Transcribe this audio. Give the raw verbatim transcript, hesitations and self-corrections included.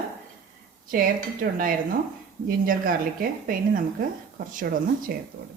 ചേർത്തിട്ടുണ്ടായിരുന്നു ginger garlic. അപ്പോൾ ഇനി നമുക്ക് കുറച്ചുകൂടെ ഒന്ന് ചേർത്ത് കൊടുക്കാം.